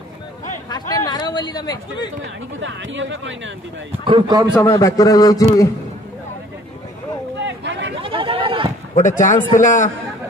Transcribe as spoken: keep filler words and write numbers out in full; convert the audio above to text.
ଖୁବ କମ ସମୟ ବାକି ରହିଯାଇଛି। ଗୋଟେ ଚାନ୍ସ ଥିଲା।